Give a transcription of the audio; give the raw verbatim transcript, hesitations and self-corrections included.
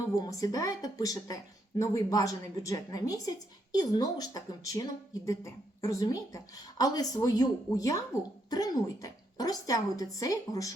По-новому сідаєте, пишете новий бажаний бюджет на місяць і знову ж таким чином йдете. Розумієте? Але свою уяву тренуйте, розтягуйте цей грошовий.